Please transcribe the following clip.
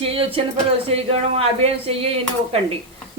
చిన్నపిల్లలు చేయగలం అవేం చెయ్యనివ్వకండి.